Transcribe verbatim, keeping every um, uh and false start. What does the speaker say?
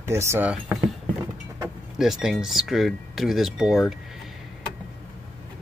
This, uh, this thing screwed through this board.